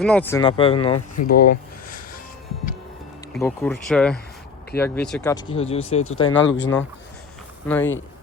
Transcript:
W nocy na pewno, bo kurczę, jak wiecie, kaczki chodziły sobie tutaj na luźno. No i